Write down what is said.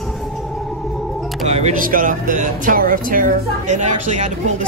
Alright, we just got off the Tower of Terror, and I actually had to pull this.